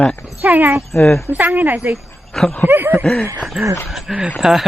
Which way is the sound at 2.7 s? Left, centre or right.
Right.